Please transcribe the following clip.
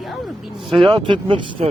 Yavrum bilmiyorum. Seyahat etmek ister.